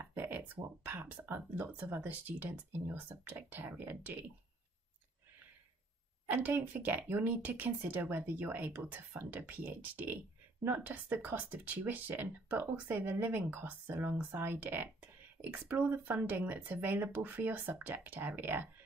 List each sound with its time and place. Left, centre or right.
0.0 s a sound: right
0.8 s speech: right
6.3 s speech: right